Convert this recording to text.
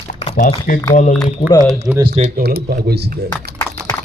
ಬಾಸ್ಕೆಟ್ಬಾಲಲ್ಲಿ ಕೂಡ junior state ಲೆವೆಲಲ್ಲಿ ಭಾಗವಹಿಸಿದ್ದಾರೆ.